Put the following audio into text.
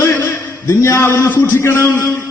ദുന്യാവ് സൂക്ഷിക്കണം.